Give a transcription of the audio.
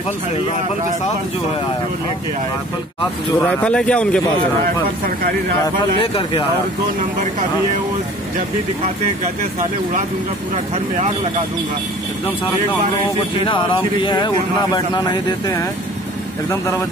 Rifle के साथ जो है आया, राइफल के साथ जो राइफल है क्या उनके पास? राइफल, सरकारी राइफल लेकर के आया। और 2 नंबर का भी है, वो जब भी दिखाते हैं कहते हैं साले उड़ा दूंगा, पूरा घर में आग लगा दूंगा। एकदम सर, एकदम हम लोगों को जीना हराम किए हैं, उठना बैठना नहीं देते हैं एकदम दरवाजे।